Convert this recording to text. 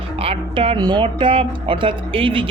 8টা, 9টা, অর্থাৎ এই দিকে।